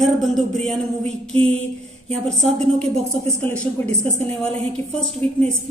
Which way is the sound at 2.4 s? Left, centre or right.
Centre.